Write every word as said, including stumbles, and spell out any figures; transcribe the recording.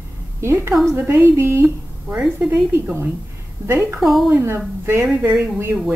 Here comes the baby. Where is the baby going? They crawl in a very, very weird way.